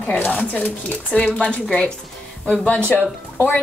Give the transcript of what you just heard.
Care. That one's really cute. So we have a bunch of grapes. We have a bunch of orange.